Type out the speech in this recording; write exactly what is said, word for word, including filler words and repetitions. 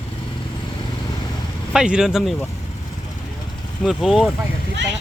ไฟสิเดินทำนี่บ่ มืดโพด ไฟกับติดตั้ง